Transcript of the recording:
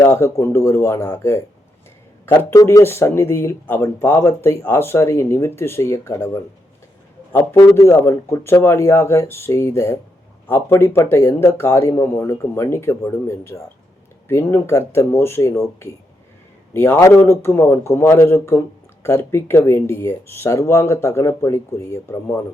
கொண்டு வருவானாக. கர்த்தருடைய சந்நிதியில் அவன் பாவத்தை ஆசாரியன் நிவிர்த்தி செய்ய கடவன். அப்பொழுது அவன் குற்றவாளியாக செய்த அப்படிப்பட்ட எந்த காரியமும் அவனுக்கு மன்னிக்கப்படும் என்றார். பின்னும் கர்த்தர் மோசேயை நோக்கி, நீ ஆரோனுக்கும் அவன் குமாரருக்கும் கற்பிக்க வேண்டிய சர்வாங்க தகனபலிக்குரிய பிரமாணம்.